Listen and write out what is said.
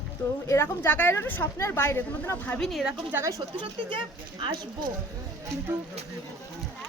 তো এরকম জায়গায় এটা স্বপ্নের বাইরে, কোনোদিনও ভাবিনি এরকম জায়গায় সত্যি সত্যি যে আসবো, কিন্তু।